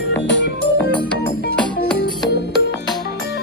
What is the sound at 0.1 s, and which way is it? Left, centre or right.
Music, left.